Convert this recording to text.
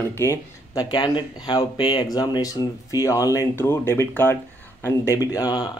మనకి the candidate have pay examination fee online through debit card and debit.